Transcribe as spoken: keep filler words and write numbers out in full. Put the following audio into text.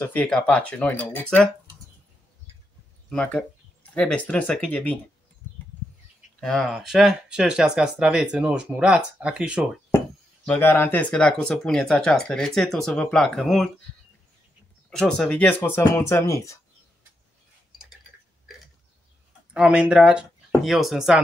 Să fie capace noi nouță, numai că trebuie strânsă cât de bine. Așa, și ăștia castraveți nou murați, acrișori. Vă garantez că dacă o să puneți această rețetă, o să vă placă mult și o să vedeți că o să mulțămniți. Oameni dragi, eu sunt Sandu.